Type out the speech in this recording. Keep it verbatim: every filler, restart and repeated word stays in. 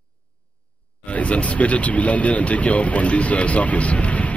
Uh, is anticipated to be landing and taking off on this uh, surface.